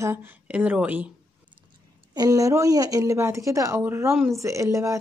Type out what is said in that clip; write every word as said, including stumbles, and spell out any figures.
الرائي. الرؤية اللي بعد كده أو الرمز اللي بعد.